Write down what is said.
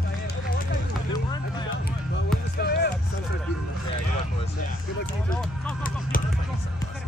Yeah, good luck, boys. Good luck to you too.